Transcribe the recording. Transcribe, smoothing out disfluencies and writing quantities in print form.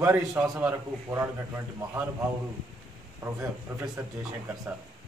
చివరి శ్వాస వరకు పోరాడినటువంటి మహానుభావుడు ప్రొఫెసర్ జయశంకర్ సార్.